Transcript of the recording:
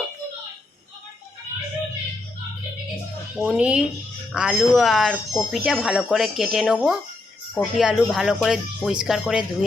পনির, আলু আর কপিটা ভালো করে কেটে নেবো। কপি আলু ভালো করে পরিষ্কার করে ধুয়ে।